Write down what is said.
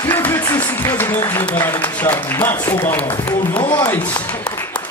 44. Präsidenten der Vereinigten Staaten, Max Obama. Alright.